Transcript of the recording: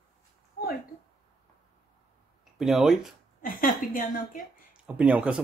8. Opinião 8? Opinião não, o quê? Opinião, que eu sou.